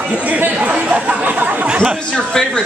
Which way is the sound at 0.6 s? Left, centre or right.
Right.